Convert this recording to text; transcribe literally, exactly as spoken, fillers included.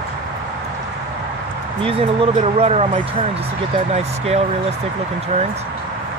I'm using a little bit of rudder on my turns just to get that nice scale, realistic looking turns.